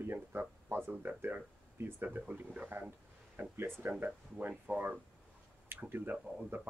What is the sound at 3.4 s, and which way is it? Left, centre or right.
Speech, right.